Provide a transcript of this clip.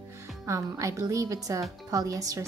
I believe it's a polyester